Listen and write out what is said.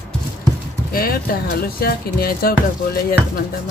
Oke, udah halus ya, gini aja udah boleh ya teman-teman.